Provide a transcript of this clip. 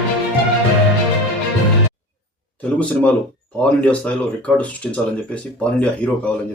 తెలుగు సినిమాలు pan India స్థాయిలో record సృష్టించాలని చెప్పేసి, pan India hero కావాలని.